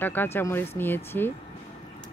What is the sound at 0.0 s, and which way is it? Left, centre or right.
Speech, centre.